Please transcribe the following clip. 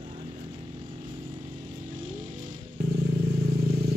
(no speech)